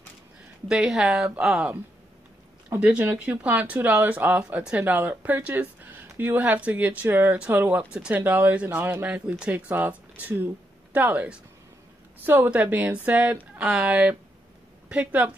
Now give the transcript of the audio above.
They have a digital coupon, $2 off a $10 purchase. You will have to get your total up to $10 and automatically takes off $2. So with that being said, I picked up